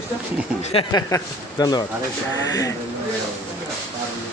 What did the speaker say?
ধন্যবাদ।